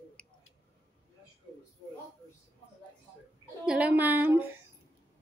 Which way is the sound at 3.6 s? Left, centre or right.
Centre.